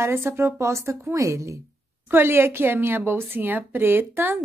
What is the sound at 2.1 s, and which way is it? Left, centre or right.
A woman's voice, right.